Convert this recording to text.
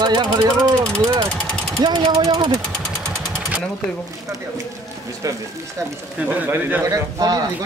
Yang, yang, yang, yang. Namo to ibo.